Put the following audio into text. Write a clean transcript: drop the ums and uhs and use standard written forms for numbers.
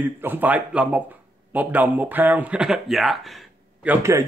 Không phải là 1 đồng 1 pound. Dạ. Ok.